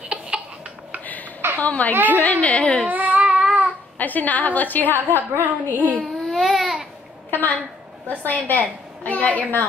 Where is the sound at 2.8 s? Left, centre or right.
Right.